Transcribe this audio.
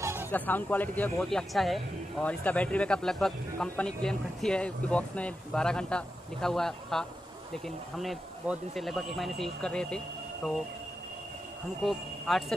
इसका sound quality जो है बहुत ही अच्छा है और इसका बैटरी बैकअप लगभग कंपनी क्लेम करती है कि बॉक्स में 12 घंटा लिखा हुआ था, लेकिन हमने बहुत दिन से लगभग एक महीने से यूज़ कर रहे थे तो हमको 8 से